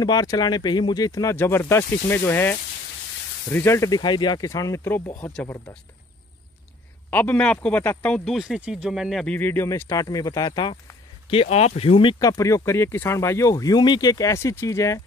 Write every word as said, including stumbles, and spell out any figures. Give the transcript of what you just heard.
बार चलाने पे ही मुझे इतना ज़बरदस्त इसमें जो है रिजल्ट दिखाई दिया किसान मित्रों, बहुत ज़बरदस्त। अब मैं आपको बताता हूँ दूसरी चीज़ जो मैंने अभी वीडियो में स्टार्ट में बताया था कि आप ह्यूमिक का प्रयोग करिए किसान भाइयों। ह्यूमिक एक ऐसी चीज़ है।